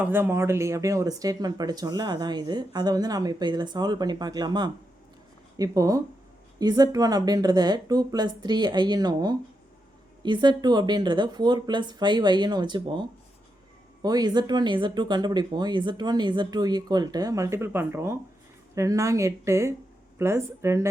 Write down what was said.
Of the moduli அப்படின்னு ஒரு statement படித்தோம்ல, அதான் இது. அதை வந்து நாம் இப்போ இதில் சால்வ் பண்ணி பார்க்கலாமா? இப்போது Z1 அப்படின்றத 2 ப்ளஸ் 3 ஐன்னும், Z2 அப்படின்றத 4 ப்ளஸ் 5 ஐன்னு வச்சுப்போம். இப்போது Z1 Z2 கண்டுபிடிப்போம். Z1 Z2 equal to multiple பண்ணுறோம். ரெண்டாங்க எட்டு ப்ளஸ் ரெண்டு.